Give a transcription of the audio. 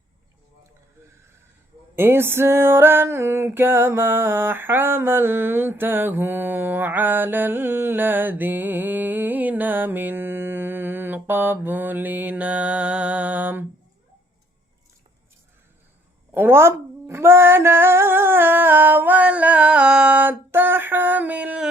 إصرا كما حملته على الذين من قبلنا. ربنا ولا تحمل.